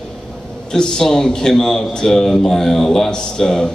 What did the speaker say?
This song came out in my last